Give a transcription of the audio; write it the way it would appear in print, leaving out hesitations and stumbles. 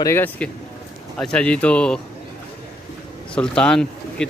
पड़ेगा इसके। अच्छा जी, तो सुल्तान की।